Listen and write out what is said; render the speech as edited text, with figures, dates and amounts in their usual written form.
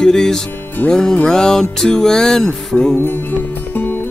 Kitties running round to and fro.